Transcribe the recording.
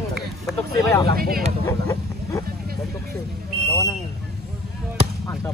Bentuk C, ya. Lambung lah tu bola. Bentuk C. Lawan angin. Mantap.